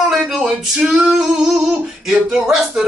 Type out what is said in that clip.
Only doing two if the rest of